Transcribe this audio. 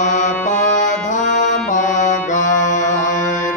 पा धा मा गा।